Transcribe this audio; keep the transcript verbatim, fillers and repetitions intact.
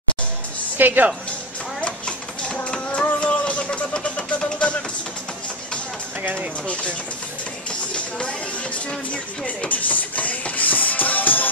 Okay, go. I gotta get closer. Dude, you're kidding.